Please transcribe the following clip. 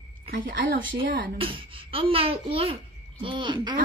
Ai lau siab? Ai nè.